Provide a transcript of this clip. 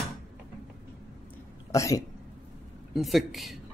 الحين نفك.